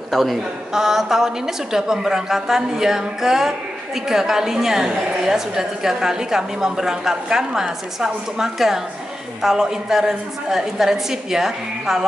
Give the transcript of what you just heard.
Tahun ini? Tahun ini sudah pemberangkatan yang ketiga kalinya, gitu ya. Sudah 3 kali kami memberangkatkan mahasiswa untuk magang. Kalau internship ya, kalau